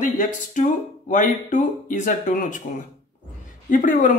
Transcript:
X2 Y2 Z2ன்னு வச்சுக்கோங்க. இப்படி ஒரு